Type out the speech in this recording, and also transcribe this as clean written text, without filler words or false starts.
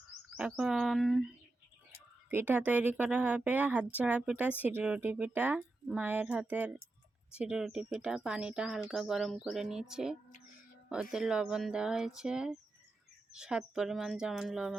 এখন পিঠা তৈরি করা হবে, হাতঝাড়া পিঠা, ছিটে রুটি পিঠা, মায়ের হাতের ছিটে রুটি পিঠা। পানিটা হালকা গরম করে নিয়েছি, ওতে লবণ দেওয়া হয়েছে স্বাদ পরিমাণ যেমন লবণ।